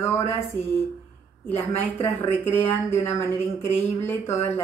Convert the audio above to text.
Y las maestras recrean de una manera increíble todas.